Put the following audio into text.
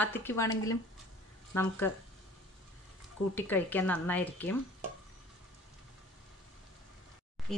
ചപ്പാത്തിക്ക് വേണമെങ്കിലും നമുക്ക് കൂട്ടിക്കഴിക്കാൻ നന്നായിരിക്കും.